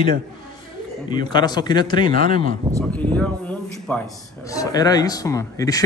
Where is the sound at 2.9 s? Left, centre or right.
Centre.